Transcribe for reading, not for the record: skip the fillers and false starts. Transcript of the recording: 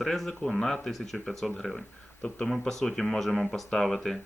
Ризику на 1500 гривень. Тобто ми, по суті, можемо поставити.